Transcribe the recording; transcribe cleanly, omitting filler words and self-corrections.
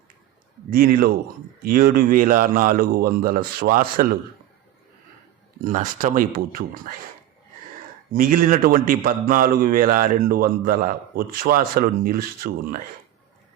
దీనిలో 7400 శ్వాసలు నష్టమైపోతూ ఉన్నాయి. మిగిలినటువంటి 14,200 ఉచ్ఛ్వాసలు నిలుస్తూ ఉన్నాయి.